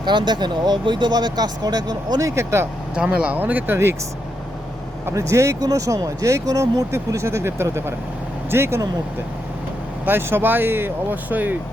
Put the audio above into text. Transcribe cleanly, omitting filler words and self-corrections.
কারণ দেখেন, অবৈধভাবে কাজ করা এখন অনেক একটা ঝামেলা, অনেক একটা রিস্ক। আপনি যেই কোনো সময়, যেই কোনো মুহূর্তে পুলিশের হাতে গ্রেপ্তার হতে পারেন, যে কোনো মুহূর্তে। তাই সবাই অবশ্যই।